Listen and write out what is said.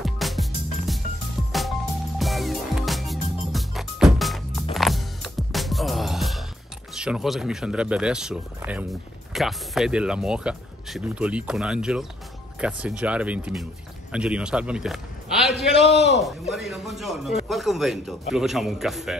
Oh, se c'è una cosa che mi ci andrebbe adesso è un caffè della Moka, seduto lì con Angelo, cazzeggiare 20 minuti. Angelino, salvami te. Angelo! Marino, buongiorno. Qual convento? Lo facciamo un caffè.